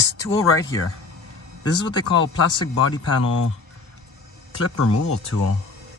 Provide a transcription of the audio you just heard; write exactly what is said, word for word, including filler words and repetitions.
This tool right here, this is what they call a plastic body panel clip removal tool.